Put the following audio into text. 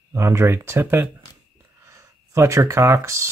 Andre Tippett, Fletcher Cox.